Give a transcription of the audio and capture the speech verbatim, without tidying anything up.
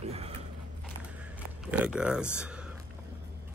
Yeah, guys.